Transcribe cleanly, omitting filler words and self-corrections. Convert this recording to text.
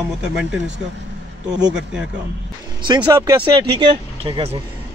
होता है मेंटेनेंस का, तो वो करते हैं काम। सिंह साहब कैसे हैं? ठीक है? ठीक है सर।